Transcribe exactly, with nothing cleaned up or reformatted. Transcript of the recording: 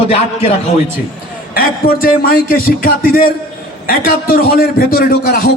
আটকে রাখা হয়েছে। এক পর্যায়ে মাইকে শিক্ষার্থীদের একাত্তর হলের ভেতরে ঢোকার আহ্বান।